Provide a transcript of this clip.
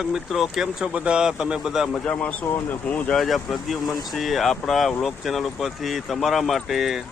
મિત્રો, કેમ છો બધા? તમે બધા મજામાં છો? ને હું જાડેજા પ્રદ્યુમનસિંહ આપણા વ્લોગ ચેનલ ઉપરથી તમારા માટે.